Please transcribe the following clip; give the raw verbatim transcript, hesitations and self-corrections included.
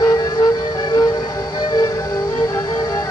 (no speech)